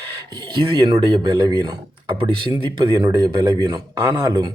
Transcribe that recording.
இது என்னுடைய பலவீனம். அப்படி சிந்திப்பது என்னுடைய பலவீனம். ஆனாலும்